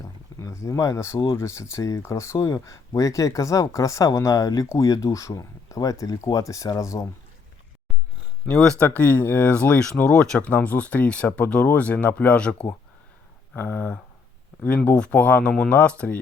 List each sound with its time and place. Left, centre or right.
0.0 s a sound: left
1.4 s speech: left
9.0 s speech: left